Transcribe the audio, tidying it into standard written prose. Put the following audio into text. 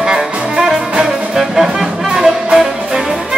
(no speech)